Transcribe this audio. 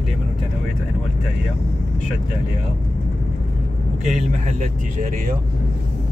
اليمين وثانوية انوال حتى هي شاده عليها، وكاين المحلات التجارية.